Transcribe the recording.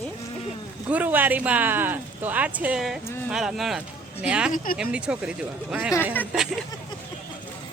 ગુરુવારીમાં. તો આ છે મારા નણંદ ને આ એમની છોકરી. જુઓ, વાહે વાહે.